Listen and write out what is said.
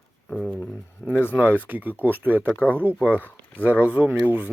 Не знаю, скільки коштує така група, заразом і узнаю.